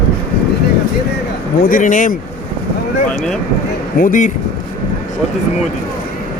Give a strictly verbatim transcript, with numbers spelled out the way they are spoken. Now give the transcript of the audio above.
মুদির name? My name? মুদির। What is Modi?